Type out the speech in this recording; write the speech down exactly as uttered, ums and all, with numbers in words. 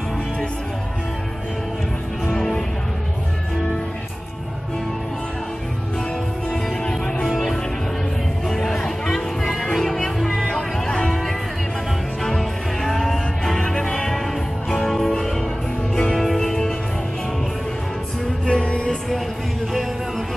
Today's gonna be the day that I'm